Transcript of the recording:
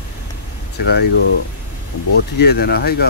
제가 이거 뭐 어떻게 해야 되나 하여간.